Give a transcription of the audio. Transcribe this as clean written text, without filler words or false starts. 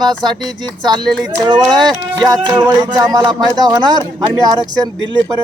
साठी जी चाललेली चळवळ आहे, या चळवळीचा मला फायदा होणार आणि मी आरक्षण दिल्लीपर्यंत.